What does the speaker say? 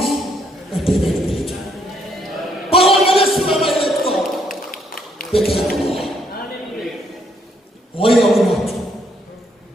E Teveli Peleti. Pau mai le sula mai le Atua. Pe ke avanoa. O ai au atu.